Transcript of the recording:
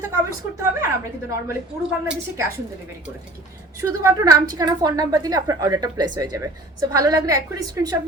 Comments করতে হবে। আর আমরা কিন্তু নর্মালি পুরো বাংলাদেশে cash on delivery করে থাকি। শুধুমাত্র নাম, ঠিকানা, ফোন নাম্বার দিলে আপনার অর্ডারটা প্লেস হয়ে যাবে। সো ভালো লাগলে এক্ষুনি স্ক্রিনশট।